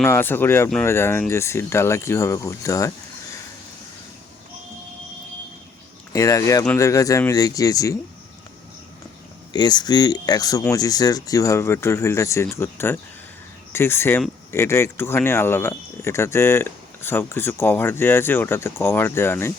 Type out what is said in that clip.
আশা করি আপনারা জানেন যে সিট ডালা কীভাবে খুলতে হয়। এর আগে আপনাদের কাছে আমি দেখিয়েছি SP 125-এর কীভাবে petrol filter change করতে হয়। ঠিক সেম, এটা একটুখানি আলাদা। এটাতে সব কিছু কভার দেওয়া আছে, ওটাতে কভার দেওয়া নেই।